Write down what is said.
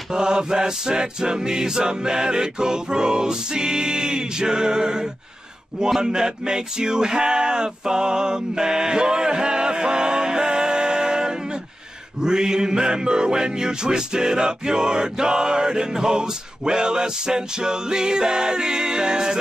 A vasectomy's a medical procedure, one that makes you half a man. You're half a man. Remember when you twisted up your garden hose? Well, essentially that is.